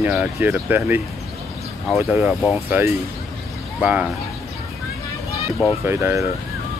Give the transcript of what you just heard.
ជារទេះនេះឲ្យទៅបងស្រីបាទបងស្រីដែល។